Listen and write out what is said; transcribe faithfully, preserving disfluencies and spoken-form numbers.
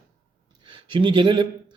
Şimdi gelelim.